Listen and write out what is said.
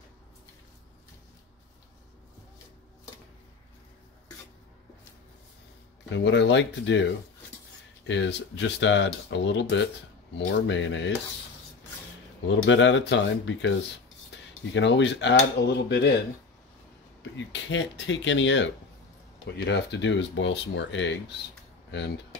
And what I like to do is just add a little bit more mayonnaise, a little bit at a time, because you can always add a little bit in, but you can't take any out. What you'd have to do is boil some more eggs and